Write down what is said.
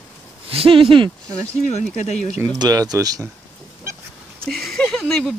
Она ж не видела никогда ежиков. Да, точно. Она его.